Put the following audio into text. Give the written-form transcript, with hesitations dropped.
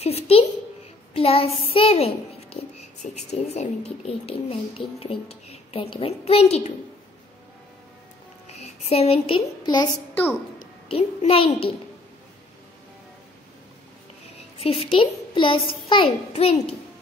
15 plus 7, 15, 16, 17, 18, 19, 20, 21, 22. 17 plus 2, 18, 19. 15 plus 5, 20.